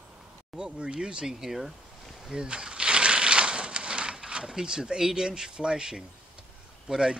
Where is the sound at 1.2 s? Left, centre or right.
Centre.